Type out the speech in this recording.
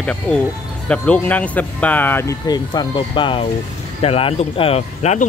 แบบโอ้แบบโลกนั่งสบายมีเพลงฟังเบาๆแต่ร้านตรง